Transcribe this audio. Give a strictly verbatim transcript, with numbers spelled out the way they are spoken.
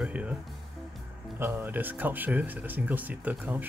Here. Uh, there's a couch here, a single-seater couch.